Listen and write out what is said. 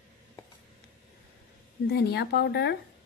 धनिया पाउडर।